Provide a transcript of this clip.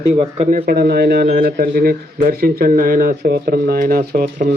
ప్రతి ఒక్కరిని కూడా నాయన నాయన తండ్రిని దర్శించండి నాయన. స్తోత్రం నాయన, స్తోత్రం.